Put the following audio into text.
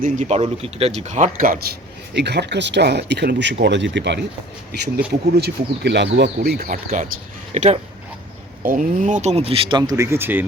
যে পারলৌকিকটা যে ঘাট কাজ, এই ঘাট কাজটা এখানে বসে করা যেতে পারে। এই সুন্দর পুকুর রয়েছে, পুকুরকে লাগোয়া করেই ঘাট কাজ, এটা অন্যতম দৃষ্টান্ত রেখেছেন।